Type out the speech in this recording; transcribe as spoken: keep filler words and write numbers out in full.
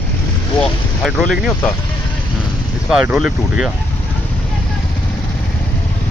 वो हाइड्रोलिक नहीं होता, इसका हाइड्रोलिक टूट गया।